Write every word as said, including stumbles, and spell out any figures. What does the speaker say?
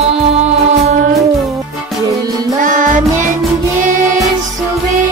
எல்லாம் என் இயேசுவே.